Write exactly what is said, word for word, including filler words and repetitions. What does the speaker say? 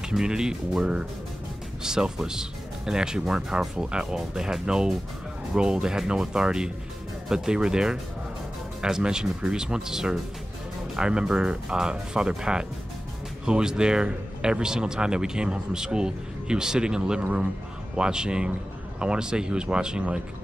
Community were selfless and they actually weren't powerful at all. They had no role, they had no authority, but they were there, as mentioned in the previous one, to serve. I remember uh, Father Pat, who was there every single time that we came home from school. He was sitting in the living room watching, I want to say he was watching like